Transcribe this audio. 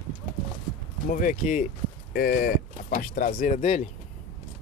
Vamos ver aqui a parte traseira dele.